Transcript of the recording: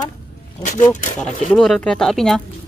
Let's go, kita rakit dulu rel kereta apinya.